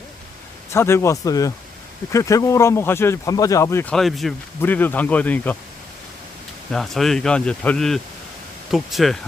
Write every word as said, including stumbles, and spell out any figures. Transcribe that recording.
차 대고 왔어요. 그 계곡으로 한번 가셔야지. 반바지 아버지 갈아입으시 물이라도 담궈야 되니까. 야, 저희가 이제 별 독채.